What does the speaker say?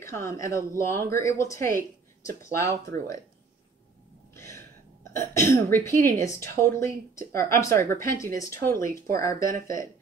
Come and the longer it will take to plow through it. Repenting is totally for our benefit.